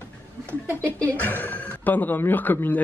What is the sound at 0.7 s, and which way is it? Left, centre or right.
A woman's voice, left.